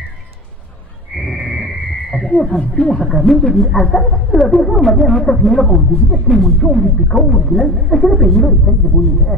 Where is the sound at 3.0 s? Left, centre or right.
Centre.